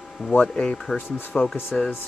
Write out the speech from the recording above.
what a person's focus is.